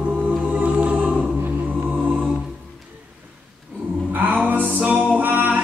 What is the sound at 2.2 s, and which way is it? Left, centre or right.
Music, centre.